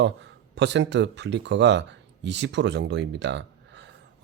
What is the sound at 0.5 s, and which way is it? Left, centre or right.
Speech, right.